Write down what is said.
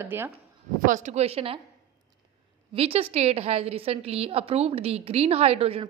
کردے ہاں۔ First question ہے، Which state has recently approved the green hydrogen